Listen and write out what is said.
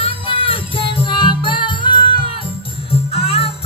Kena belak.